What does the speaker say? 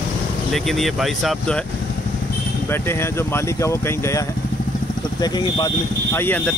लेकिन ये भाई साहब जो है बैठे हैं, जो मालिक है वो कहीं गया है, तो देखेंगे बाद में। आइए अंदर।